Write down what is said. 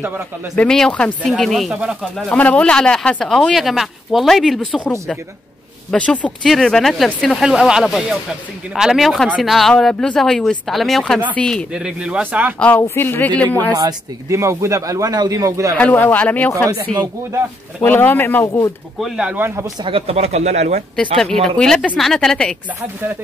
تبارك الله. ب 150 جنيه. تبارك الله. اما أنا بقول على حسب اهو يا جماعة، والله بيلبسوه خروج ده، بشوفه كتير بنات لابسينه حلو قوي على body. 150 جنيه. على 150، على بلوزة high waist على 150. دي الرجل الواسعة. وفي الرجل المؤستك دي موجودة بالوانها ودي موجودة بالوانها. حلو قوي على 150. موجودة والغوامق موجودة بكل ألوانها. بص حاجات تبارك الله الألوان. تسلم إيدك. ويلبس معانا 3 X لحد 3.